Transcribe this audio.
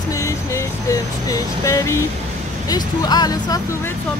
Mich nicht im Stich, Baby. Ich tu alles, was du willst von